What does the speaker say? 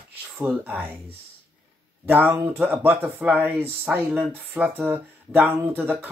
Watchful eyes, down to a butterfly's silent flutter, down to the